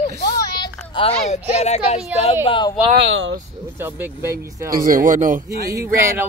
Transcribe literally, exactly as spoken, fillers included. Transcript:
Oh, Dad, I got stuck by walls. With your big baby self. He said what no? He he ran over.